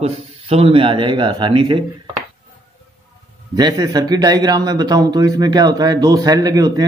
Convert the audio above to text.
समझ में आ जाएगा आसानी से। जैसे सर्किट डायग्राम में बताऊं तो इसमें क्या होता है, दो सेल लगे होते हैं।